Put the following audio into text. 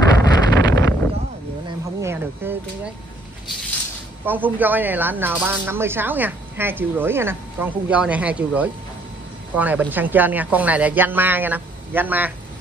Nhiều anh em không nghe được cái đấy. Con phun voi này là N356 nha, 2,5 triệu nha nè. Con phun voi này 2,5 triệu. Con này bình xăng trên nha, con này là Yanma nha nè, Yanma.